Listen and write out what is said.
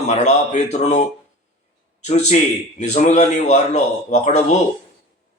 మరలా పేతురును చూచి, నిజముగా నీ వారిలో ఒకడవు.